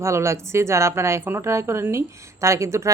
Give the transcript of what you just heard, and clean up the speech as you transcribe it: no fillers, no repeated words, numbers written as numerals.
ভালো লাগছে। যারা আপনারা এখনও ট্রাই করেননি তারা কিন্তু ট্রাই।